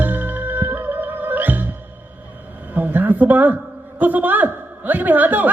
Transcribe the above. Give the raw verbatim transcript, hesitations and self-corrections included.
พระองค์ท่าน กุสุมา กุสุมาเฮ้ยจะไปหาเจ้า